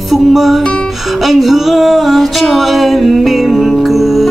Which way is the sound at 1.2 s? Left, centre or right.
Centre.